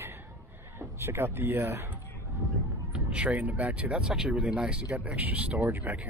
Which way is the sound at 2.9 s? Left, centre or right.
Right.